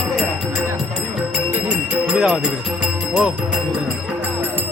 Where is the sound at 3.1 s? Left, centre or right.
Centre.